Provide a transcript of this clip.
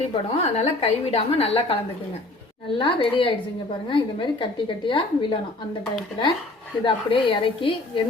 படும். அதனால் கைவிடாமல் நல்லா கலந்துக்குங்க. நல்லா ரெடி ஆகிடுச்சிங்க பாருங்கள். இது மாதிரி கட்டி கட்டியாக விழணும். அந்த டயத்தில் இதை அப்படியே இறக்கி.